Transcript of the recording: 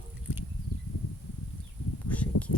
Bu şekilde.